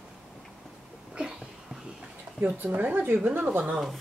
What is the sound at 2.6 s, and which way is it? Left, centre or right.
Speech, right.